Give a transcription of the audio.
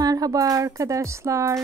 Merhaba arkadaşlar.